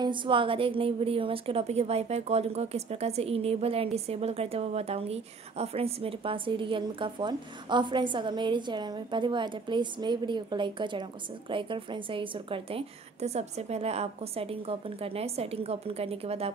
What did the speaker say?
स्वागत है एक नई वीडियो में। इसके टॉपिक है वाईफाई कॉलिंग को किस प्रकार से enable and disable करते हुए बताऊंगी। और फ्रेंड्स मेरे पास है रियलमी का फ़ोन। और फ्रेंड्स अगर मेरे चैनल में पहली बार आते हैं प्लीज़ मेरी वीडियो को लाइक कर, चैनल को सब्सक्राइब कर। फ्रेंड्स यही शुरू करते हैं। तो सबसे पहले आपको सेटिंग को ओपन करना है। सेटिंग को ओपन करने के बाद आप